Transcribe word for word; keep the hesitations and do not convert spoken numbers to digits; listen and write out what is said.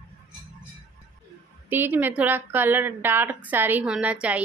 तीज में थोड़ा colour dark sari होना चाहिए।